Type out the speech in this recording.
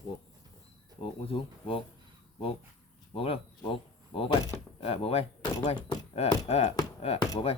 โบก โบกมือสูงโบก โบก โบกเร็วโบกโบกไปเออโบกไปโบกไปเออเออเออโบกไป